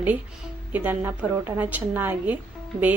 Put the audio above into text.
ಇದನ್ನು ಪರೋಟನ ಚೆನ್ನಾಗಿ.